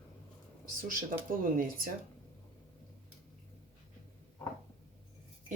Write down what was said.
Сушена полуниця. І